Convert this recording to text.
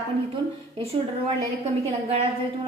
आपण इथून हे शोल्डर वाढलेले कमी केलं, गळा जरी तुम्हाला.